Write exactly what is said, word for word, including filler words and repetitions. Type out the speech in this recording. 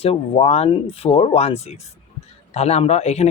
One four one six. তাহলে আমরা এখানে।